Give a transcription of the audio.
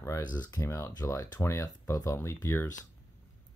Rises came out July 20th, both on leap years.